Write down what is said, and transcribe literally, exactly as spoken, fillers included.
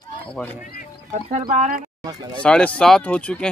बढ़िया। साढ़े सात हो चुके हैं।